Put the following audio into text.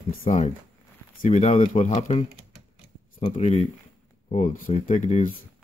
Inside. See, without it, what happened? It's not really hold. So you take these.